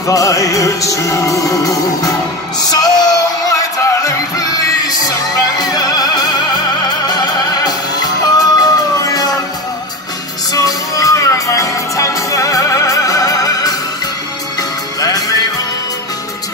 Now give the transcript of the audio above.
Fire too. So, my darling, please surrender. Oh, your love, so warm and tender. Let me hold.